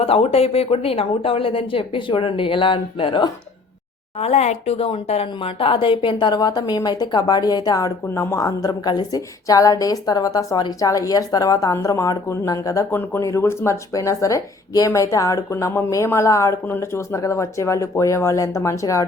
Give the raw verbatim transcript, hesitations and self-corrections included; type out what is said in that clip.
Out అయిపోయి కూడా నేను అవుట్ అవ్వలేదని చెప్పి చూడండి ఎలా అంటున్నారు. చాలా యాక్టివ్గా ఉంటారనమాట. అది అయిపోయిన తర్వాత మేమైతే కబడ్డీ అయితే ఆడుకున్నాము అందరం కలిసి. చాలా డేస్ తర్వాత, సారీ, చాలా ఇయర్స్ తర్వాత అందరం ఆడుకుంటున్నాం కదా. కొన్ని కొన్ని రూల్స్ మర్చిపోయినా సరే గేమ్ అయితే ఆడుకున్నాము. మేము అలా ఆడుకుని చూస్తున్నారు కదా, వచ్చేవాళ్ళు పోయేవాళ్ళు ఎంత మంచిగా.